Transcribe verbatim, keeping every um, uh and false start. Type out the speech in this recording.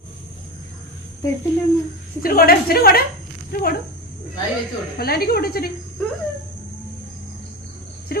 തരത്തില്ലെന്ന്. ഇച്ചിരി കൊട, ഇച്ചിരി കൊട, ഇച്ചിരി കൊട. കൊല്ലാണ്ടിക്ക് കൊട് ഇച്ചിരി. ഇച്ചിരി.